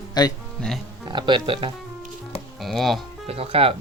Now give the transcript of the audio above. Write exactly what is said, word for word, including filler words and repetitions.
เอ้ย ไหน อ่ะเปิดเปิดนะ โอ้ เปิดคร่าวๆ